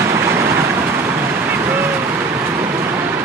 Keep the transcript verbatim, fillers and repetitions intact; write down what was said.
(no speech)